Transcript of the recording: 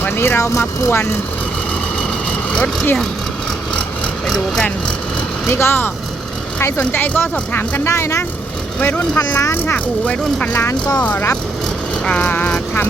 วันนี้เรามาป่วน รถเกี่ยว ไปดูกัน นี่ก็ ใครสนใจก็สอบถามกันได้นะ วัยรุ่นพันล้านค่ะ อู่วัยรุ่นพันล้านก็รับ ทำ